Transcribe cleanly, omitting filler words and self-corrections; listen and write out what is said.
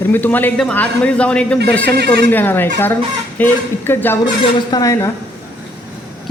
तर मी तुम्हाला एकदम आतमध्ये जाऊन एकदम दर्शन करून देणार आहे, कारण हे एक इतकं जागृत देवस्थान आहे ना.